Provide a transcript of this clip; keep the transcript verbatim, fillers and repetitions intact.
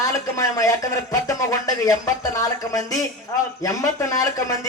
ನಾಲ್ಕು ಮ- ಯಾಕಂದ್ರೆ ಪದ್ಮಗೊಂಡಗ ಎಂಬತ್ತ ನಾಲ್ಕು ಮಂದಿ, ಎಂಬತ್ತ ನಾಲ್ಕು ಮಂದಿ.